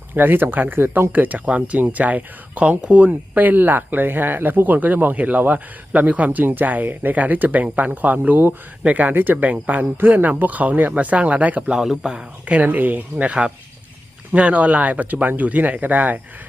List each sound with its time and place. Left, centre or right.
0.1 s speech: right
3.1 s speech: right
11.7 s a man's voice: centre
12.5 s speech: right